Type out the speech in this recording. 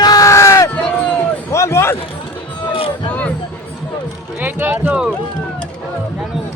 বল বল। এই তো।